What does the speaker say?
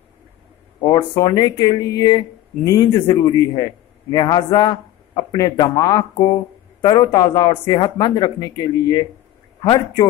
और सोने के लिए नींद ज़रूरी है। लिहाजा अपने दिमाग को तरोताज़ा और सेहतमंद रखने के लिए हर।